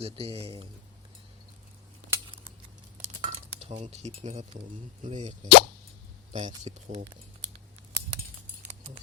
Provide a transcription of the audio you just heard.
สือแดง ทองทิพย์นะครับผมเลข86